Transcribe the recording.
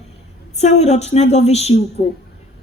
Całorocznego wysiłku.